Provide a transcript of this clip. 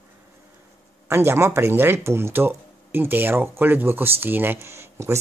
Andiamo a prendere il punto intero con le due costine. In questo